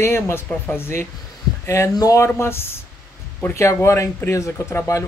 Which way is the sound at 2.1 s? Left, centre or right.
Left.